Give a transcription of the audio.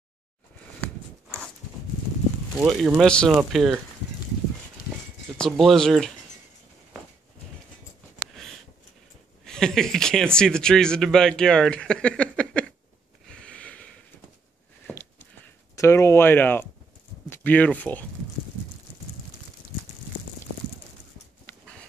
What you're missing up here. It's a blizzard. You can't see the trees in the backyard. Total whiteout. It's beautiful.